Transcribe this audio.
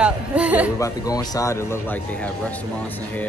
Yeah, we're about to go inside. It looked like they have restaurants in here.